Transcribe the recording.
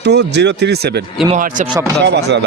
2037। Imo WhatsApp সব সব আছে দাদা।